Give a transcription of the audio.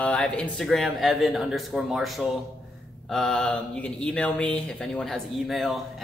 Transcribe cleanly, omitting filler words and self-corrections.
I have Instagram, Evan_Marshall. You can email me if anyone has email,